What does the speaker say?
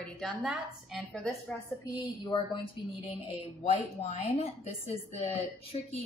Already done that, and for this recipe you are going to be needing a white wine. This is the Triqui